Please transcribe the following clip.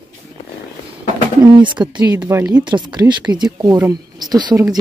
Миска 3,2 литра с крышкой, декором. 149.